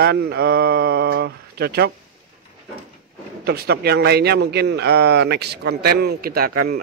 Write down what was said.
cocok. Untuk stok yang lainnya mungkin next konten kita akan